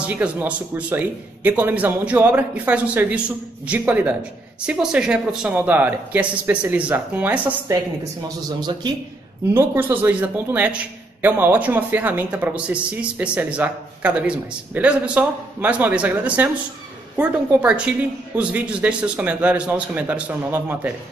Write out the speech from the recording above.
Dicas do nosso curso aí, economiza mão de obra e faz um serviço de qualidade. Se você já é profissional da área, quer se especializar com essas técnicas que nós usamos aqui, no cursoazulejista.net é uma ótima ferramenta para você se especializar cada vez mais. Beleza, pessoal? Mais uma vez agradecemos. Curtam, compartilhem os vídeos, deixem seus comentários, novos comentários para uma nova matéria.